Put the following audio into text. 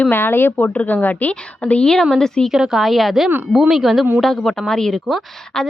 மேலேயே போட்டிருக்கங்காட்டி அந்த ஈரம் வந்து சீக்கிரம் காயாது, பூமிக்கு வந்து மூடாக்கு போட்ட மாதிரி இருக்கும். அது.